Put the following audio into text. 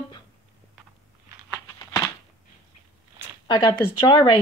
I got this jar right